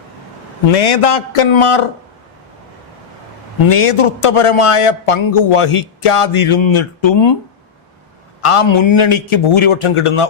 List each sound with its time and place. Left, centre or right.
0.8 s speech: left
3.7 s speech: left
8.4 s speech: left